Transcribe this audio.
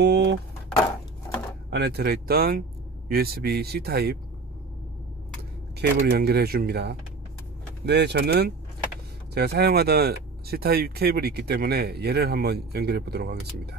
안에 들어있던 USB-C 타입 케이블을 연결해 줍니다. 네, 저는 제가 사용하던 C 타입 케이블이 있기 때문에 얘를 한번 연결해 보도록 하겠습니다.